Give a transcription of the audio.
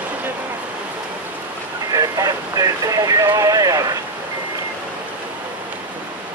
Tu mówię o alejach.